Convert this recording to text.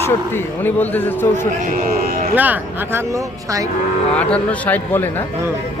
64, উনি বলতেছে 64। না, 58 60। 58 60 বলে না?